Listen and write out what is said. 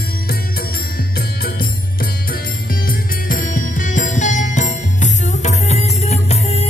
सुख दुख।